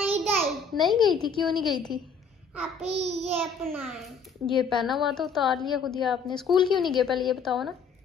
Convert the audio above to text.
नहीं गई थी? क्यों नहीं गई थी? आप ये अपना है। ये पहना हुआ तो उतार लिया खुद ही आपने। स्कूल क्यों नहीं गए, पहले ये बताओ ना।